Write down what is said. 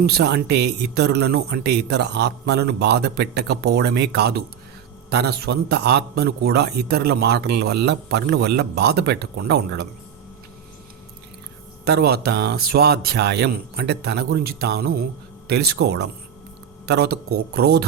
అహింస అంటే ఇతరులను అంటే ఇతర ఆత్మలను బాధ పెట్టకపోవడమే కాదు, తన సొంత ఆత్మను కూడా ఇతరుల మాటల వల్ల పనుల వల్ల బాధ పెట్టకుండా ఉండడం. తర్వాత స్వాధ్యాయం అంటే తన గురించి తాను తెలుసుకోవడం. తర్వాత క్రోధం.